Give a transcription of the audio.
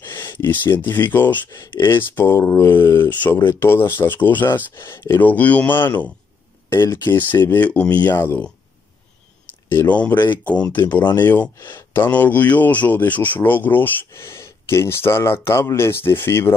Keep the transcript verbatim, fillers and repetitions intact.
y científicos, es por eh, sobre todas las cosas el orgullo humano el que se ve humillado. El hombre contemporáneo, tan orgulloso de sus logros, que instala cables de fibra.